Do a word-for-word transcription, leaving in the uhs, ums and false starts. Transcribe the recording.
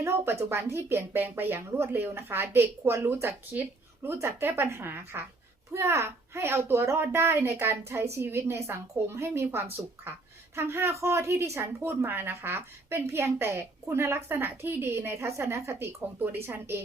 โลกปัจจุบันที่เปลี่ยนแปลงไปอย่างรวดเร็วนะคะ เด็กควรรู้จักคิด รู้จักแก้ปัญหาค่ะ เพื่อให้เอาตัวรอดได้ในการใช้ชีวิตในสังคมให้มีความสุขค่ะ ทั้ง ห้า ข้อที่ดิฉันพูดมานะคะ เป็นเพียงแต่คุณลักษณะที่ดีในทัศนคติของตัวดิฉันเอง